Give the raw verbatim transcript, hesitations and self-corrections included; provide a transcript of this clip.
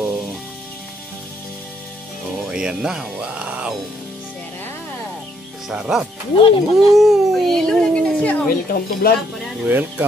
Oh, ayan na. Wow. Sarap. Sarap. Woo! Yellow lagi na siya. Oh. Welcome to vlog. Welcome.